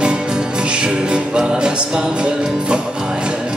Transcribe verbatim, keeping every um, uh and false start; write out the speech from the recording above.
Schön war das Wandern von einem.